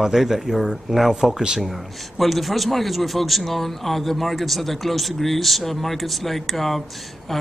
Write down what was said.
Are they that you're now focusing on? Well, the first markets we're focusing on are the markets that are close to Greece, markets like